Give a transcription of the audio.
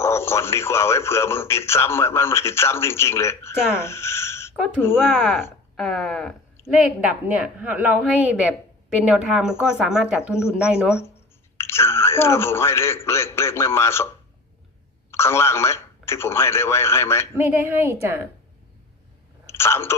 ออกก่อนดีกว่าไว้เผื่อมึงผิดซ้ำอะมันผิดซ้ำจริง ๆ เลย จ้ะ ก็ถือว่าเลขดับเนี่ย เราให้แบบเป็นแนวทางมันก็สามารถจัดต้นทุนได้เนาะ ใช่แล้วผมให้เลขไม่มาข้างล่างไหมที่ผมให้ได้ไว้ให้ไหม ไม่ได้ให้จ้ะ สามตัว